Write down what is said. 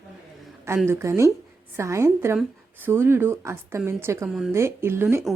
అందుకని సాయంత్రం సూర్యుడు అస్తమించకముందే ఇల్లుని.